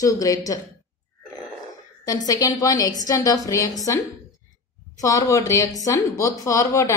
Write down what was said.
To greater. Then second point, extent of reaction, forward reaction, both forward.